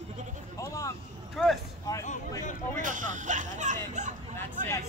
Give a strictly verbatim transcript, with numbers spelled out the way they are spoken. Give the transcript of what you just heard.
Hold on. Chris. All right. Oh, we got time. That's six. That's six.